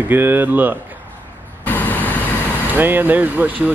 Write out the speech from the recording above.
Good look. And there's what she looks